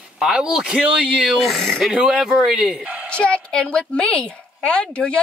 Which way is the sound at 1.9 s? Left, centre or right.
Centre.